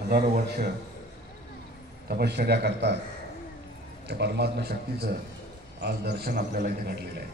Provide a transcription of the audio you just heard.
हजारो वर्ष तपश्चर्या करतात, त्या परमात्मा शक्तीचं आज दर्शन आपल्याला इथे घडलेलं आहे.